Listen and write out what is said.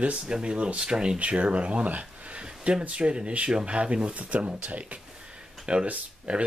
This is going to be a little strange here, but I want to demonstrate an issue I'm having with the Thermaltake. Notice everything.